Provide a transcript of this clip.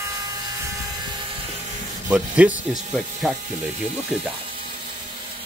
But this is spectacular here. Look at that.